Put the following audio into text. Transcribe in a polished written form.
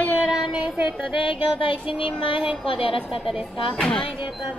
ラーメンセットで餃子1人前変更でよろしかったですか？はい、ありがとう。